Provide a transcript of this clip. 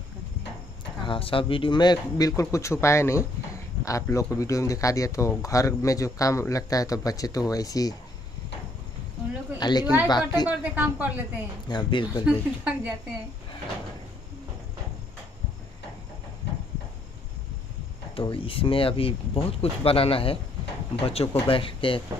करते हैं। हाँ, सब वीडियो में बिल्कुल कुछ छुपाया नहीं, आप लोग को वीडियो में दिखा दिया। तो घर में जो काम लगता है तो बच्चे तो ऐसे ही उन लोग को लेकिन बाकी करते करते काम कर लेते हैं। हाँ बिल्कुल बिल्कुल थक जाते हैं। तो इसमें अभी बहुत कुछ बनाना है, बच्चों को बैठ के।